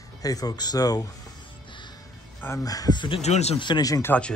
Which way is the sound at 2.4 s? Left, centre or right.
Centre.